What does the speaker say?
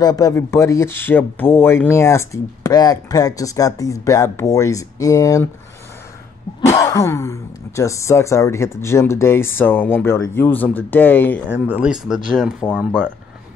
Up, everybody? It's your boy Nasty Backpack. Just got these bad boys in. Just sucks. I already hit the gym today, so I won't be able to use them today, and at least in the gym form. But